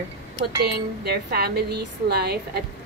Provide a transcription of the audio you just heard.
Putting their family's life at